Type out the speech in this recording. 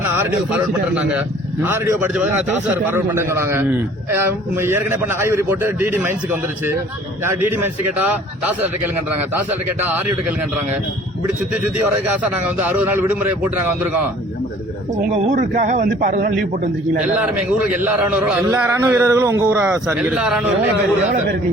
RTO forward பண்றாங்க. RTO படிச்சு பார்த்தா தாசில்தார் ஃபார்வர்ட் பண்றேன்னு சொன்னாங்க. ஏற்கனவே பண்ண ஆய்வு ரிப்போர்ட் டிடி மைன்ஸுக்கு வந்துருச்சு. டிடி மைன்ஸ் கேட்டா தாசில்தார் கேளுங்கன்றாங்க, தாசில்தார் கேட்டா ஆர்டிஓ கேளுங்கன்றாங்க. இப்படி சுத்தி சுத்தி வரதுக்காக சார் நாங்க வந்து 60 நாள் விடுமுறை போட்டு நாங்க வந்திருக்கோம். உங்க ஊருக்காக வந்து இப்ப 60 நாள் லீவ் போட்டு வந்திருக்கீங்களா? எல்லாருமே எங்க ஊருக்கு எல்லா ராணுவர்களும், எல்லா ராணுவ வீரர்களும் உங்க ஊரா சார்? எல்லா ராணுவ எவ்வளவு பேர் இருக்கீங்க?